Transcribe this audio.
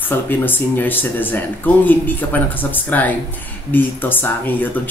Filipino Senior Citizen. Kung hindi ka pa nakasubscribe dito sa aking YouTube